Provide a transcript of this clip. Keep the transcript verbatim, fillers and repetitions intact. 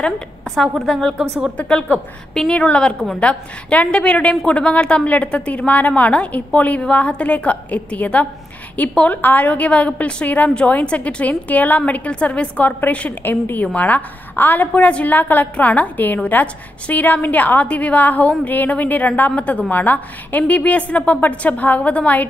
സൗഹൃദങ്ങൾക്കും സുഹൃത്തുക്കൾക്കും പിന്നീടുള്ളവർക്കുമുണ്ട്. രണ്ടുപേരുടെയും കുടുംബങ്ങൾ തമ്മിലെടുത്ത തീരുമാനമാണ് ഇപ്പോൾ ഈ വിവാഹത്തിലേക്ക് എത്തിയത്. ഇപ്പോൾ ആരോഗ്യവകുപ്പിൽ ശ്രീറാം ജോയിന്റ് സെക്രട്ടറിയും Kerala medical service corporation M ഡിയുമാണ്. Alappuzha ജില്ലാ കളക്ടറാണ് രേണുരാജ്. ശ്രീറാമിന്റെ ആദ്യ വിവാഹവും രേണുവിന്റെ രണ്ടാമത്തതുമാണ്. M B B എസിനൊപ്പം പഠിച്ച ഭാഗവതുമായി.